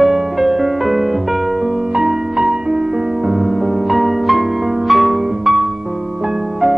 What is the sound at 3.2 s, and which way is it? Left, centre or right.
Music, centre.